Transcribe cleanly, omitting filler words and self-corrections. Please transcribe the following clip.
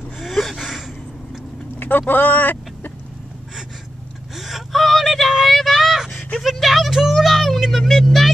Come on. Holy diver, you've been down too long in the midnight.